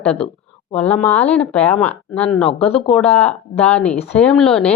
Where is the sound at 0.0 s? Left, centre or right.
Centre.